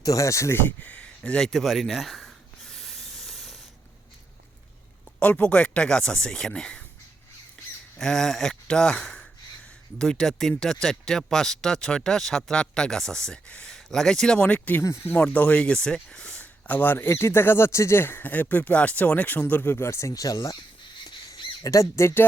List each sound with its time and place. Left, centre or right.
0.0 s speech: left
0.5 s a sound: left; by 3.6 s centre
5.2 s speech: centre
7.6 s crow: centre
7.9 s speech: centre
14.3 s speech: left
19.7 s speech: left